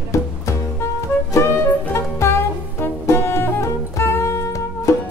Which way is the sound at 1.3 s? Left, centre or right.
Left.